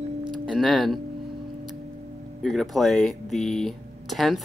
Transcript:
And then you're going to play the 10th